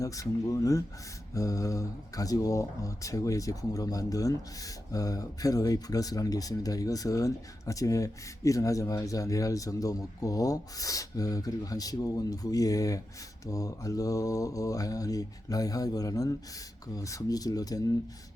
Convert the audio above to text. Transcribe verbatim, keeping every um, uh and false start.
성분을 어, 가지고 어, 최고의 제품으로 만든 어, 페로웨이 플러스라는 게 있습니다. 이것은 아침에 일어나자마자 네 알 정도 먹고 어, 그리고 한 십오 분 후에 또 알로 어, 아니, 아니 라이하이버라는 그 섬유질로 된.